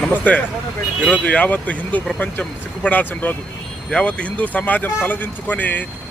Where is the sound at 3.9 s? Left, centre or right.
Centre.